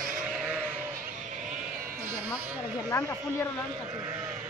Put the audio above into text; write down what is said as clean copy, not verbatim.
La ghirlanda, full ghirlanda, sì.